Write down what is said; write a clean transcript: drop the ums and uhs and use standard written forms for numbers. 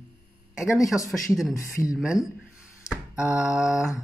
Eigentlich aus verschiedenen Filmen.